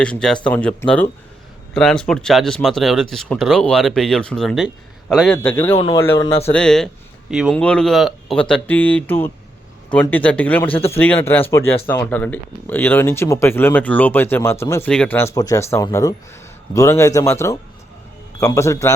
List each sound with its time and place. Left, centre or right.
0.0 s speech: centre
5.7 s speech: centre